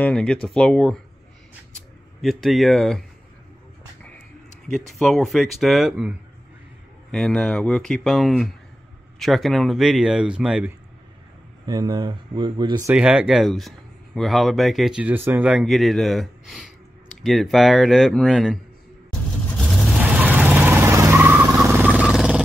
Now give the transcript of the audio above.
And get the floor fixed up, and we'll keep on trucking on the videos maybe, and we'll just see how it goes. We'll holler back at you just as soon as I can get it fired up and running.